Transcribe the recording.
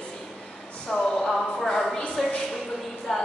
So for our research, we believe that